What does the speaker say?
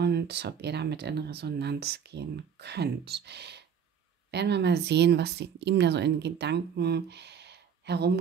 Und ob ihr damit in Resonanz gehen könnt. Werden wir mal sehen, was ihm da so in Gedanken herum.